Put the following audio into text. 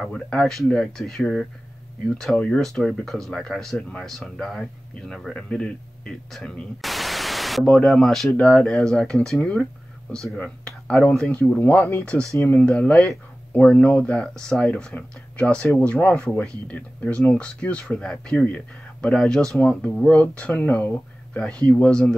I would actually like to hear you tell your story because, like I said, my son died. He's never admitted it to me. About that, my shit died as I continued. What's it going? I don't think he would want me to see him in that light or know that side of him. Jahseh was wrong for what he did. There's no excuse for that, period. But I just want the world to know that he wasn't the